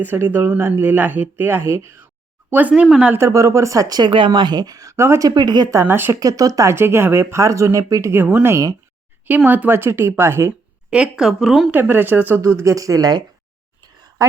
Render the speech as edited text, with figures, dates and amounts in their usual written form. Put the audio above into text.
साठी दळून आणलेलं आहे ते आहे. वजनी म्हणाल तर बरोबर 700 ग्रॅम आहे. गव्हाचे पीठ घेताना शक्यतो ताजे घ्यावे, फार जुने पीठ घेऊ नये, ही महत्त्वाची टीप आहे. 1 कप रूम टेम्परेचरचं दूध घेतलेलं आहे.